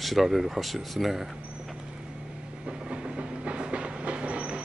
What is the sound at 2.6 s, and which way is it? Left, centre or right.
Train, centre.